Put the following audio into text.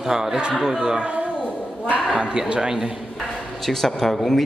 Thờ đây chúng tôi vừa hoàn thiện cho anh đây. Chiếc sập thờ gỗ mít.